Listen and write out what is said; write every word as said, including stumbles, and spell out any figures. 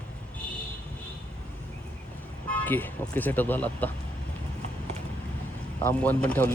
Okay okay, setup झाला आत्ता. आंबवण पण ठेवलं.